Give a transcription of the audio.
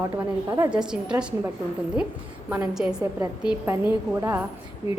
అనేది కాదు, జస్ట్ ఇంట్రెస్ట్ని బట్టి ఉంటుంది. మనం చేసే ప్రతి పని కూడా వీడియో.